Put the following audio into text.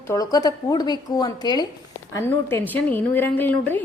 ತೊಳ್ಕೊತ ಕೂಡಬೇಕು ಅಂಥೇಳಿ ಅನ್ನೋ ಟೆನ್ಷನ್ ಏನೂ ಇರಂಗಿಲ್ಲ ನೋಡ್ರಿ.